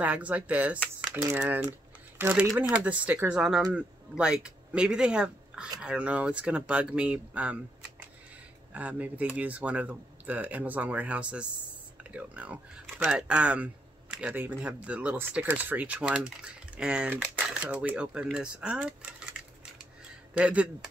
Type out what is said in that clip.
Bags like this, and you know, they even have the stickers on them. Like maybe they have, I don't know, it's gonna bug me. Maybe they use one of the Amazon warehouses. I don't know. But yeah, they even have the little stickers for each one. And so we open this up.